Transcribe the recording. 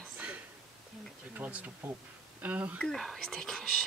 It wants to poop. Oh. Good. Oh, he's taking a shit.